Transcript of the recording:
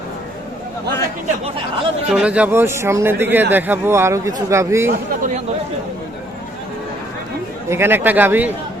চলে যাব সামনের দিকে, দেখাবো আরো কিছু গাভী। এখানে একটা গাভী।